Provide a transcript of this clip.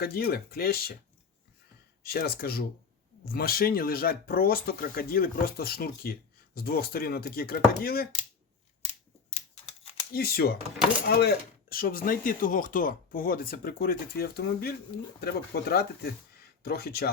Крокодили, клещі. Ще раз кажу, в машині лежать просто крокодили, просто шнурки. З двох сторін отакі крокодили. І все. Ну, але щоб знайти того, хто погодиться прикурити твій автомобіль, ну, треба потратити трохи часу.